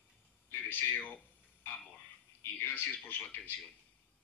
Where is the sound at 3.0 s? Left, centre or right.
Left.